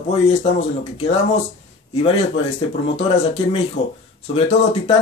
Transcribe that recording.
Apoyo, ya estamos en lo que quedamos y varias promotoras aquí en México, sobre todo Titán.